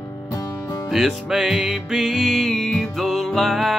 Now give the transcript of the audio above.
This may be the last.